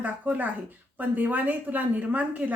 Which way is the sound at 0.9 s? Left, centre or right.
Right.